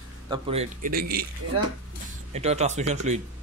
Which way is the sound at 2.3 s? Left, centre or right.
Right.